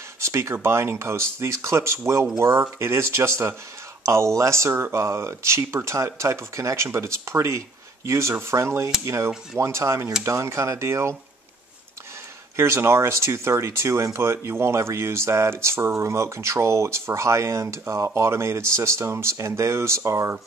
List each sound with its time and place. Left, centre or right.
0.2 s speech: right
12.5 s speech: right